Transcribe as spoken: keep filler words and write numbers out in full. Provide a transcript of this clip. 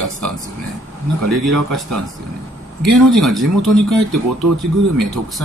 やってたんですよね。なんかレギュラー化したんですよね。芸能人が地元に帰ってご当地グルメや特産